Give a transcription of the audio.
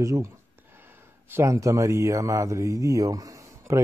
Gesù. Santa Maria, Madre di Dio, prega.